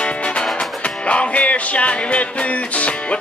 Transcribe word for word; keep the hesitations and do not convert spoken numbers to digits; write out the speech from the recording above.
Long hair, shiny red boots. What?